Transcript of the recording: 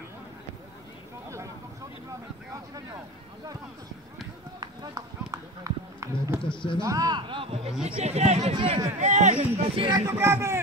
Kościewa. Do bramy!